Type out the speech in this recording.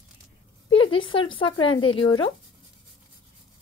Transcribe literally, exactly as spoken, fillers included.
Bir diş sarımsak rendeliyorum.